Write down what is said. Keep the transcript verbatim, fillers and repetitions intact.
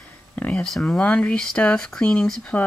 And we have some laundry stuff, cleaning supplies.